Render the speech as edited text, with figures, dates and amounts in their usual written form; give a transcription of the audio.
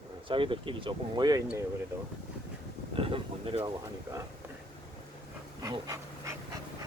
자기들끼리 조금 모여 있네요. 그래도 못 내려가고 하니까.